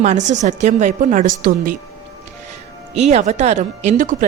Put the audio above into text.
మనసు సత్యం వైపు నడుస్తుంది. ఈ అవతారం ఎందుకు?